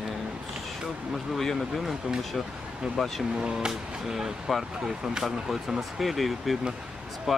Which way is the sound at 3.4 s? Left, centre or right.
Centre.